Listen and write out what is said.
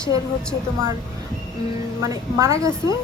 হচ্ছে তোমার মানে মারা গেছে।